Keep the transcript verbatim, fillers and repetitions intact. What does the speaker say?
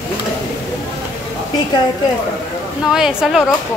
Pica de queso. No, eso es loroco.